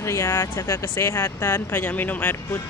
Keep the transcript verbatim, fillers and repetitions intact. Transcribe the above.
Ya, jaga kesehatan, banyak minum air putih.